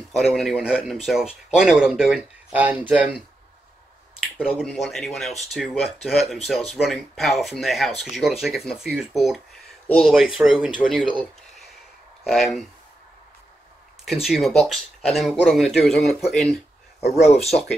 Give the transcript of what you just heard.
I don't want anyone hurting themselves. I know what I'm doing, and but I wouldn't want anyone else to hurt themselves running power from their house, because you've got to take it from the fuse board all the way through into a new little consumer box. And then what I'm going to do is I'm going to put in a row of sockets.